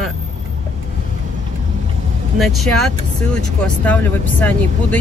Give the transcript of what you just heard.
На чат ссылочку оставлю в описании под